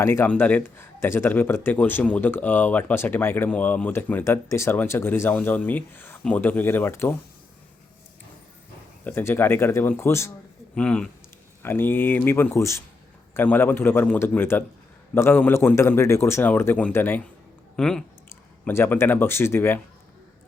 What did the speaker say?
स्थानिक आमदार आहेत, त्याच्यातर्फे प्रत्येक वर्षी मोदक वाटपासाठी माझ्याकडे मोदक मिळतात. ते सर्वांच्या घरी जाऊन जाऊन मी मोदक वगैरे वाटतो. तर त्यांचे कार्यकर्ते पण खुश आणि मी पण खुश, कारण मला पण थोडेफार मोदक मिळतात. बघा, तुम्हाला कोणतं गणपती डेकोरेशन आवडते, कोणतं नाही. म्हणजे आपण त्यांना बक्षीस देऊया.